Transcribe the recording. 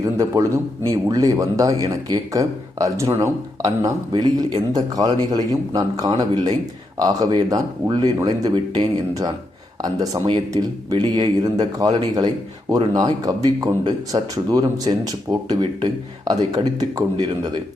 இருந்த பொழுதும் நீ உள்ளே வந்தாய் என கேட்க, அர்ஜுனனோ, அண்ணா, வெளியில் எந்த காலணிகளையும் நான் காணவில்லை, ஆகவேதான் உள்ளே நுழைந்து விட்டேன் என்றான். அந்த சமயத்தில் வெளியே இருந்த காலணிகளை ஒரு நாய் கவ்விக்கொண்டு சற்று தூரம் சென்று போட்டுவிட்டு அதை கடித்து கொண்டிருந்தது.